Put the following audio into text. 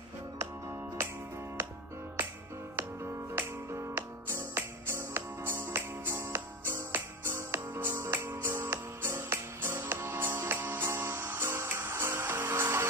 (no speech)